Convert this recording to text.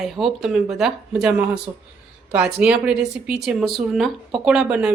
I hope તમે બધા મજામાં હશો. તો આજની આપણી રેસીપી છે મસૂરના પકોડા બનાવી.